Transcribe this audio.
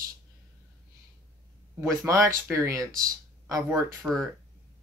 With my experience, I've worked for